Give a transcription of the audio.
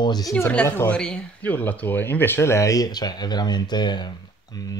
Gli senza nulla togliere. urlatori. Gli urlatori. Invece lei, cioè, è veramente.